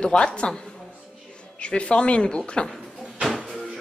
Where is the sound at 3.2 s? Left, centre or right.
Centre.